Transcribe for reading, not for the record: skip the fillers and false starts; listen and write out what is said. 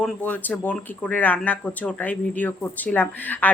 বোন বলছে বোন কী করে রান্না করছে, ওটাই ভিডিও করছিলাম। আর।